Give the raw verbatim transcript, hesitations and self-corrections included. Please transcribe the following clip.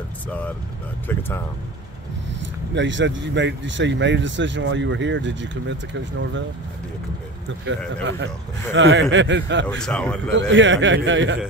Uh, uh, click of time. Now you said you made you say you made a decision while you were here. Did you commit to Coach Norvell? I did commit. Okay. Yeah, there we go. All right. That was y'all wanted to know that. Yeah, yeah, yeah, yeah.